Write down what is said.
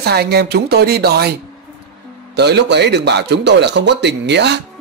Sai anh em chúng tôi đi đòi. Tới lúc ấy đừng bảo chúng tôi là không có tình nghĩa.